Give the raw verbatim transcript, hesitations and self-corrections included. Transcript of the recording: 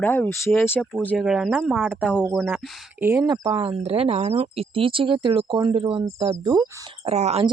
ವಿಶೇಷ ಪೂಜೆಗಳನ್ನು ಮಾಡ್ತಾ ಹೋಗೋಣ. ಏನಪ್ಪ ಅಂದರೆ, ನಾನು ಇತ್ತೀಚೆಗೆ ತಿಳ್ಕೊಂಡಿರುವಂಥದ್ದು ರಾ.